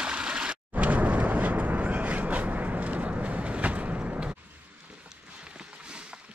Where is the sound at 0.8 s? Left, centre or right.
Right.